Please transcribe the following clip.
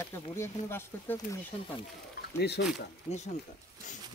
একটা বুড়ি এখানে বাস করতে নিঃসন্তান। নিঃসন্তান। নিঃসন্তান।